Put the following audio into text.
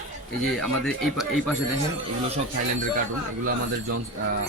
এই যে আমাদের এই পাশে দেখেন, এগুলো সব থাইল্যান্ডের কার্টুন। এগুলো আমাদের।